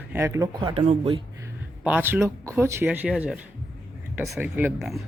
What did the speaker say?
1,98,000, 5,86,000 একটা সাইকেলের দাম।